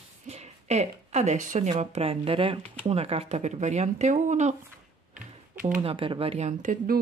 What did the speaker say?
E adesso andiamo a prendere una carta per variante 1, una per variante 2.